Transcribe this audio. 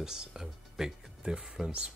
Is a big difference.